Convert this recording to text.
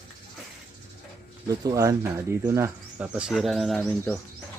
Lutuan, na dito na. Papasira na namin to.